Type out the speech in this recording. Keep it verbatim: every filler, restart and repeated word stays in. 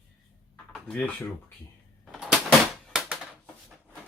Dwie śrubki.